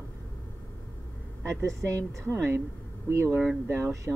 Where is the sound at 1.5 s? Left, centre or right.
Right.